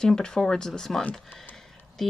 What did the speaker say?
Stamp It Forwards this month. The